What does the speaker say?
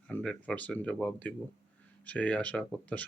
100% জবাব দিব, সেই আশা প্রত্যাশা।